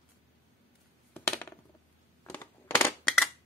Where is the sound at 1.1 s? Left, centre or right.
Centre.